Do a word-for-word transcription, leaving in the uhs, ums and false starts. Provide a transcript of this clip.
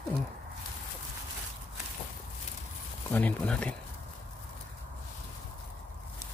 Oh. Kuhanin po natin.